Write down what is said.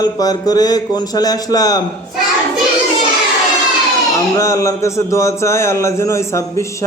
পার করে কোন সালে আসলাম? আমরা আল্লাহর কাছে দোয়া চাই, আল্লাহ যেন এই 26।